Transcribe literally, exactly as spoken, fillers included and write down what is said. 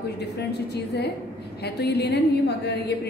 कुछ डिफरेंट सी चीज़ है है तो ये लिनन ही, मगर ये।